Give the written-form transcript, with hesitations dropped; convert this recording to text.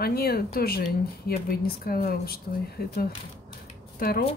Они тоже, я бы не сказала, что это Таро.